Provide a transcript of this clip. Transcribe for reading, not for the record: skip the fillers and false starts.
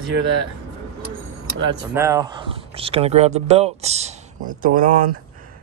Hear that? That's now I'm just gonna grab the belts. I'm gonna throw it on.